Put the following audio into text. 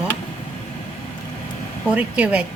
பொரிச்சு.